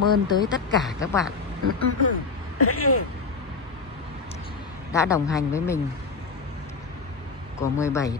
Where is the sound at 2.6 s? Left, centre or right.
Left.